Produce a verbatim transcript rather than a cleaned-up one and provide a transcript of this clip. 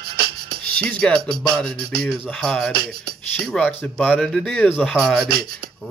She's got the body that is a hottie. She rocks the body that is a hottie.